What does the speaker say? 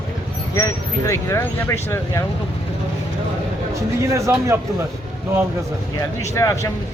Ya 1 lira 2 lira ya 5 lira yani bu Şimdi yine zam yaptılar doğalgaza. Geldi işte akşam.